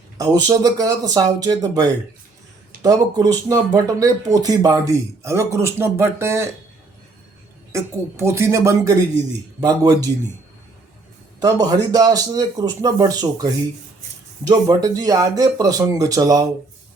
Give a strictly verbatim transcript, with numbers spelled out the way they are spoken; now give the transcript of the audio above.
ઔષધ કરત સાવચેત ભય. તબ કૃષ્ણ ભટ્ટને પોથી બાંધી. હવે કૃષ્ણ ભટ્ટે એ પોથીને બંધ કરી દીધી ભાગવતજીની. તબ હરિદાસને કૃષ્ણ ભટ્ટ સો કહી, જો ભટ્ટજી આગે પ્રસંગ ચલાવો.